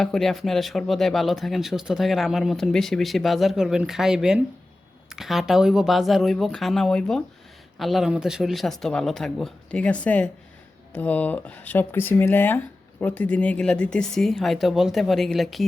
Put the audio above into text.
করি আপনারা সর্বদাই ভালো থাকেন, সুস্থ থাকেন, আমার মতন বেশি বেশি বাজার করবেন, খাইবেন, হাঁটা হইব, বাজার হইব, খানা হইব, আল্লাহর রহমতে শরীর স্বাস্থ্য ভালো থাকবো, ঠিক আছে? তো সব কিছু মিলাইয়া প্রতিদিন এগুলা দিতেছি, হয়তো বলতে পারি এগুলা কি।